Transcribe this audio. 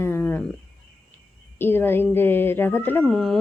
இது இந்த ரகத்தில்.